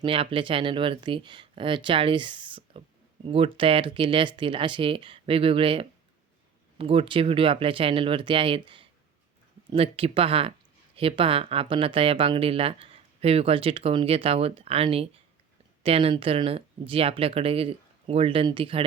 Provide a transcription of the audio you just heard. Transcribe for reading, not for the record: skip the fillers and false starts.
मी आपल्या चॅनलवरती 40 गोट तयार केले असतील, असे वेगवेगळे गोटचे व्हिडिओ आपल्या चॅनलवरती आहेत, नक्की पहा. हे पहा, आपण आता या बांगडीला फेविकॉल चिटकवून घेत आहोत आणि त्यानंतरनं जी आपल्याकडे गोल्डन ती खड्या.